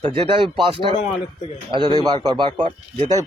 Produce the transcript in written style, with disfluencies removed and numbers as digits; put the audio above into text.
তো যেটাই 5 টাকা। বড় মালের থেকে। আচ্ছা, দেখ, বার কর, বার কর, যেটাই।